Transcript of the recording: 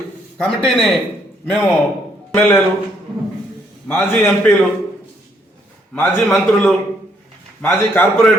కమిటీని మేము ఎమ్మెల్యేలు, మాజీ ఎంపీలు, మాజీ మంత్రులు, మాజీ కార్పొరేటర్.